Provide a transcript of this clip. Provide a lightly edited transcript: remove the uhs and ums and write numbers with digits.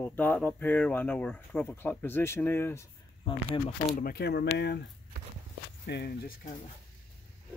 Little dot up here where I know where 12 o'clock position is. I'm handing my phone to my cameraman and just kind of